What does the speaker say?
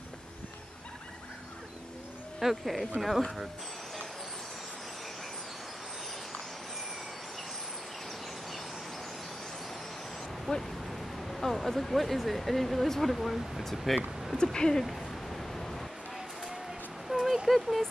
Okay, no. What? Oh, I was like, what is it? I didn't realize what it was. It's a pig. It's a pig. Oh my goodness.